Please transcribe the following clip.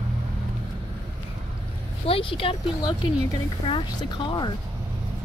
Blaze, you gotta be looking, you're gonna crash the car.